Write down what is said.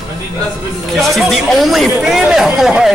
She's the only female one!